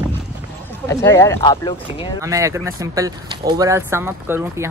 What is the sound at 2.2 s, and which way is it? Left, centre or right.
Speech, centre.